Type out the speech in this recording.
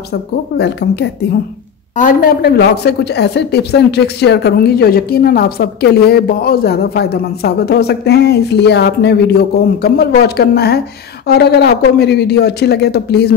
सबको welcome कहती हूँ। आज मैं अपने ब्लॉग से कुछ ऐसे tips and tricks share करूंगी जो यकीनन आप सबके लिए बहुत ज़्यादा फ़ायदेमंद साबित हो सकते हैं, इसलिए आपने वीडियो को मुकम्मल वॉच करना है। और अगर आपको मेरी वीडियो अच्छी लगे तो प्लीज़।